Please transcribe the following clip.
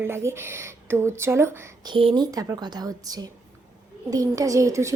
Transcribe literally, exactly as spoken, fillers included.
লাগে। তো চলো খেয়ে নিই, তারপর কথা হচ্ছে। দিনটা যেহেতু ছিল।